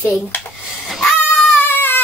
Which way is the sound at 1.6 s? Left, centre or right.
Left.